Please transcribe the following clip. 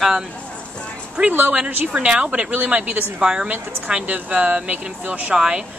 Pretty low energy for now, but it really might be this environment that's kind of making him feel shy.